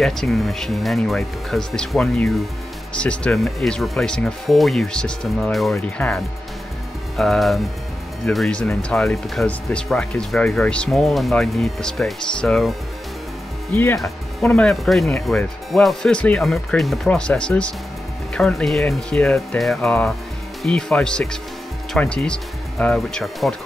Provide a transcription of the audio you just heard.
Getting the machine anyway, because this 1U system is replacing a 4U system that I already had. The reason entirely because this rack is very, very small and I need the space. So yeah, what am I upgrading it with? Well, firstly, I'm upgrading the processors. Currently in here there are E5620s, which are quad-core.